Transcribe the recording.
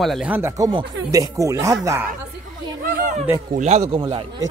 La Alejandra, como desculada. Desculado como la... Es